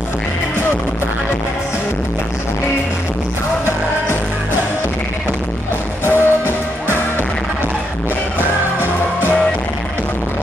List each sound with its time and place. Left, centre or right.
6.0 s music: right